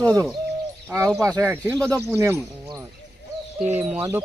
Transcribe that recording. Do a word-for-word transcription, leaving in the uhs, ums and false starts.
હતો આવું પાછો હેડ છે ને બધો પુણેમાં. તે મોદો.